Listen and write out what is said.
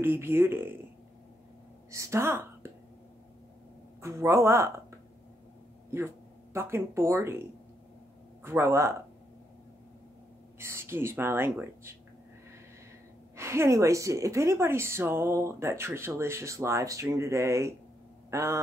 Beauty. Stop. Grow up. You're fucking 40. Grow up. Excuse my language. Anyways, if anybody saw that Trishalicious live stream today,